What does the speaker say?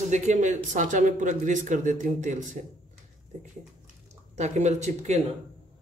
तो देखिए मैं सांचा में पूरा ग्रीस कर देती हूँ तेल से, देखिए, ताकि मेरा चिपके ना।